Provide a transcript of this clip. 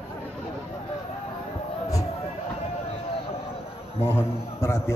Mohon perhatian.